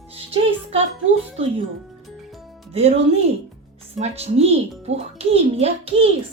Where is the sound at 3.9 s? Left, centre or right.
Right.